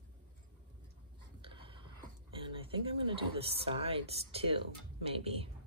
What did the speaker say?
And I think I'm gonna do the sides too, maybe.